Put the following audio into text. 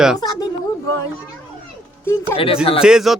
যে যত।